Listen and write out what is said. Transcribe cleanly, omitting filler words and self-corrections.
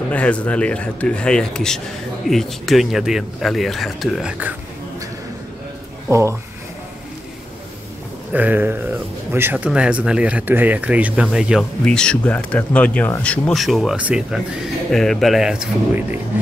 A nehezen elérhető helyek is így könnyedén elérhetőek. Vagyis hát a nehezen elérhető helyekre is bemegy a vízsugár, tehát nagy nyilván mosóval szépen be lehet fújni.